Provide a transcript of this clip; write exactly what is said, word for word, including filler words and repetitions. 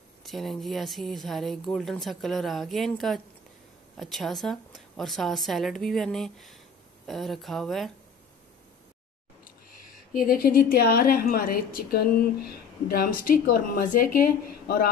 चलें जी, ऐसे ही सारे गोल्डन सा कलर आ गया इनका अच्छा सा। और साथ सैलड भी मैंने रखा हुआ है। ये देखें जी, तैयार है हमारे chicken drum stick और मज़े के। और।